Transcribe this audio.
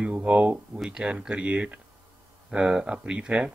You how we can create a prefab.